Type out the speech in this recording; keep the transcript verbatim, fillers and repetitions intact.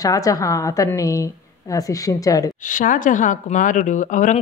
షాజహా అతన్ని శిక్షించాడు. షాజహా కుమారుడు ఔరంగ.